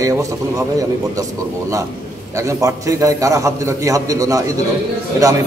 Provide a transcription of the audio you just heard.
এই অবস্থা কোনোভাবেই আমি বরদাস্ত করব না। একজন প্রার্থীর গায়ে কারা হাত দিল, কি হাত দিল না দিল, এটা আমি।